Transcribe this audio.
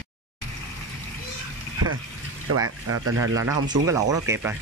Các bạn, tình hình là nó không xuống cái lỗ đó kịp rồi.